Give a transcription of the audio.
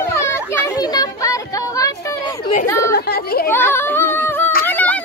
क्या ही नंबर का वाटतो रे तुला.